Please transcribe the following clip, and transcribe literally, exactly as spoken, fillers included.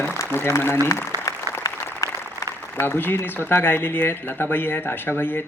मोठ्या मनाने. बाबूजींनी स्वतः गायलेली आहेत, लताबाई आहेत, आशाबाई आहेत.